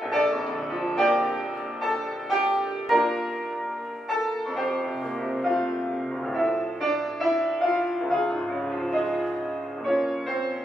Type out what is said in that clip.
(no speech)